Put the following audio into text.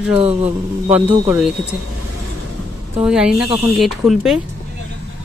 বন্ধও করে রেখেছে। তো জানি না কখন গেট খুলবে।